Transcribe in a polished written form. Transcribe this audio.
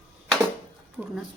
पूर्ण.